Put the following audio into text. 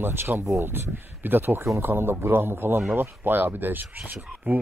Çıkan bu oldu. Bir de Tokyo'nun kanında Brahma falan da var. Bayağı bir değişik bir şey çıktı. Bu.